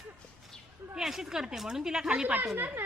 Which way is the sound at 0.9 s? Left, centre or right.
Centre.